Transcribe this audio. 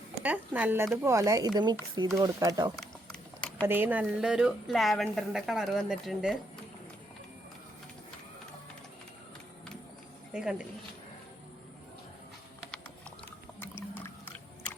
നല്ലതുപോലെ ഇത് മിക്സ് ചെയ്ത് കൊടുക്കാം കേട്ടോ. അതേ നല്ലൊരു ലാവൻഡറിന്റെ കളർ വന്നിട്ടുണ്ട്. കണ്ടില്ലേ?